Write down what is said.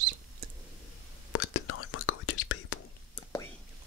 But tonight, my gorgeous people, we